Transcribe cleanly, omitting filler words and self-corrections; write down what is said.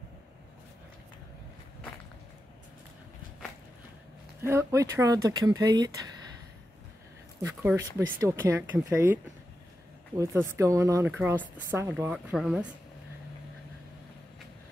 We tried to compete. Of course, we still can't compete with this going on across the sidewalk from us.